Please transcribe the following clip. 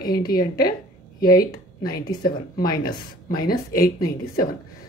ఏంటి అంటే 897 minus 897.